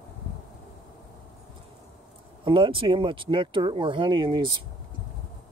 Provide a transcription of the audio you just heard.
I'm not seeing much nectar or honey in these.